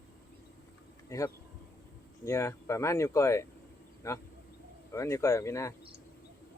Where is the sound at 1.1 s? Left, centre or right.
Centre.